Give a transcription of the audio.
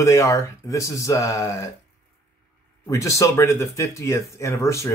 They are. This is, we just celebrated the 50th anniversary.